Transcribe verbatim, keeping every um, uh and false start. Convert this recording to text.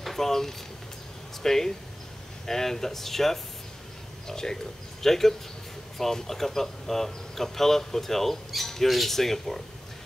From Spain, and that's Chef uh, Jacob. Jacob from a Capella, uh, Capella Hotel here in Singapore.